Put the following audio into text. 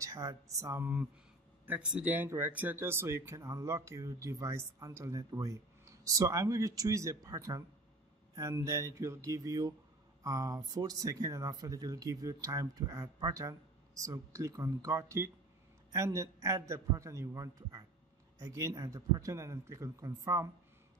Had some accident or etc., so you can unlock your device alternate way. So I'm going to choose a pattern, and then it will give you 4 seconds, and after that it will give you time to add pattern. So click on got it, and then add the pattern you want to add. Again, add the pattern and then click on confirm.